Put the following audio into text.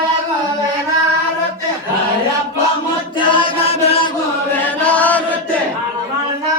ಬೆಳಗುವೆನಾರುತಿ. Kariyappa ಮುತ್ಯಾಗ ಬೆಳಗುವೆನಾರುತಿ. ಅಳವಣ್ಣ.